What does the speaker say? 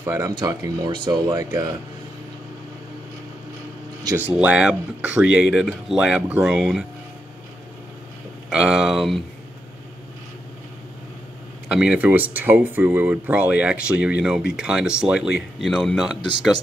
I'm talking more so like just lab created, lab grown. I mean, if it was tofu, it would probably actually, you know, be kind of slightly, you know, not disgusting.